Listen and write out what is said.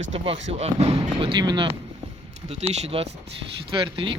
300 баксів, а от именно 2024 рік.